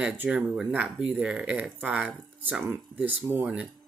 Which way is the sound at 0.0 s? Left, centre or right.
Centre.